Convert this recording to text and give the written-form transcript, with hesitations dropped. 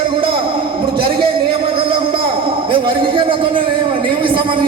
కూడా ఇప్పుడు జరిగే నియామకాల్లో కూడా మేము వర్గీకరణతోనే నియమిస్తామని.